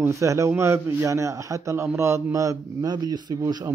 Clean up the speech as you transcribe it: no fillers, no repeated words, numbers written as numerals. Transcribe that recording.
سهلة، وما يعني حتى الأمراض ما بيصيبوش.